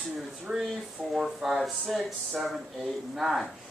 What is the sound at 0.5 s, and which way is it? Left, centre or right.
A man's voice, centre.